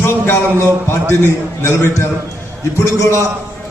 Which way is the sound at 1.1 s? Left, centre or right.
Left.